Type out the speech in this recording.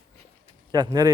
Gel nereye?